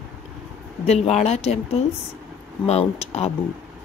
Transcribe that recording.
Dilwara Temples, Mount Abu.